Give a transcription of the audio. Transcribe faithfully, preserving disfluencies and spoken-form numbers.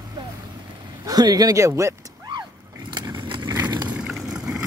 You're gonna get whipped.